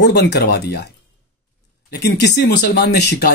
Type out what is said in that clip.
Road बंद करवा दिया है, लेकिन किसी मुसलमान ने शिकायत।